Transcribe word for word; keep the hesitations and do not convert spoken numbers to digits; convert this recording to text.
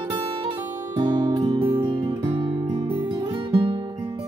(no speech)